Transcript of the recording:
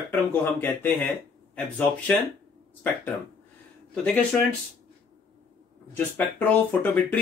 Spectrum को हम कहते हैं एब्जॉर्प्शन स्पेक्ट्रम। तो देखिए स्टूडेंट्स, जो स्पेक्ट्रोफोटोमेट्री